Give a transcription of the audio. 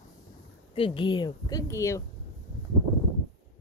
Good girl. Good girl.